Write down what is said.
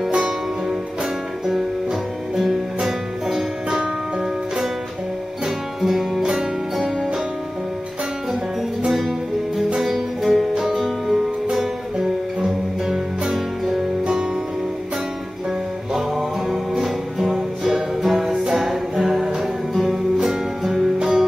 มองเธอมาแสนนาน